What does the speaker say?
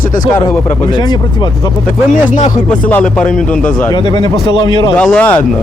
Скаргу або пропозицію. Не мішай мені працювати. Заплати. Так ви мене ж нахуй посилали пару минут назад. Я тебе не посилав ні разу. Да ладно.